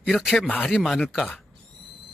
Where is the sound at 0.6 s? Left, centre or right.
Centre.